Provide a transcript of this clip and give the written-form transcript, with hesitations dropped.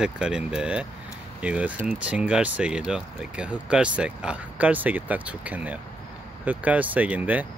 색깔인데 이것은 진갈색이죠. 이렇게 흑갈색, 아, 흑갈색이 딱 좋겠네요. 흑갈색인데.